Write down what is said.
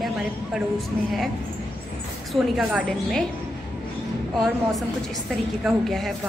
हमारे पड़ोस में है सोनिका गार्डन में, और मौसम कुछ इस तरीके का हो गया है।